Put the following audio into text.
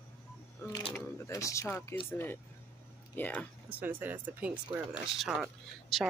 But that's chalk, isn't it? Yeah, I was gonna say that's the pink square, but that's chalk. Chalk.